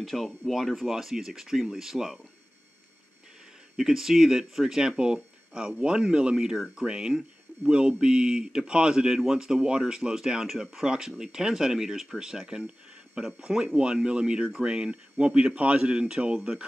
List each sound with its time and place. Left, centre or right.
0.0 s speech: centre
3.7 s speech: centre